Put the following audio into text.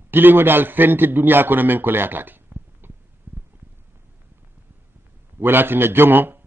Tiliŋo daal feŋ te duniyaa kono meŋ koleyaata a ti. Wo le ye a tinna joŋo,